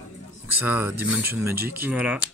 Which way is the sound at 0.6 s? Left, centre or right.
Centre.